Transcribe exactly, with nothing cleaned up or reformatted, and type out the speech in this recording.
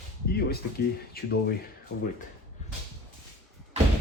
І ось такий чудовий вид.